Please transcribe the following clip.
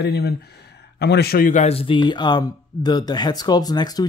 I'm going to show you guys the head sculpts next to